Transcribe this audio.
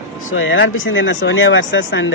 So ఎలా అనిపించింది నిన్న సోనియా వర్సెస్ అండ్?